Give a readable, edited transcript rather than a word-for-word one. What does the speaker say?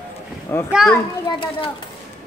Achtung. Da.